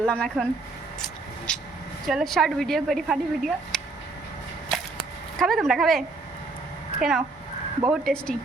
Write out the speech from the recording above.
এখন চলো short video করি, ফানি ভিডিও। খাবে তোমরা? খাবে? খেয়ে নাও, বহুত টেস্টি।